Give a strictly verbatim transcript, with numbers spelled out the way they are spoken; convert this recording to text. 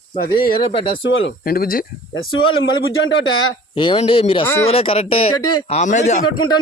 అది ఎర్రపేట ఎస్ వాళ్ళు. ఏంటి బుజ్జి? ఎస్ వాళ్ళు మళ్ళీ బుజ్జి అంటే. ఏమండి, మీరు ఎస్సీఓలే కరెక్టే. ఆ అమ్మాయి పెట్టుకుంటాను.